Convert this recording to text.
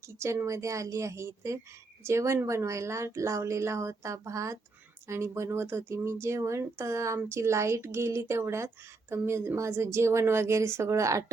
किचनमध्ये आली आहे. इथे जेवण बनवायला लावलेला होता भात आणि बनवत होती मी जेवण. तर आमची लाईट गेली तेवढ्यात, तर मी माझं जेवण वगैरे सगळं.